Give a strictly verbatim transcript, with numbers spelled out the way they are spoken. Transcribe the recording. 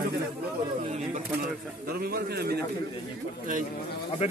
Daro mi mara fena mine.